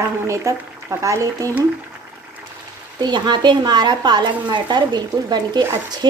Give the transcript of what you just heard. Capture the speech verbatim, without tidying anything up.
होने तक पका लेते हैं। तो यहाँ पे हमारा पालक मटर बिल्कुल बनके अच्छे।